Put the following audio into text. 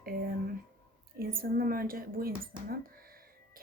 İnsanın ama önce bu insanın.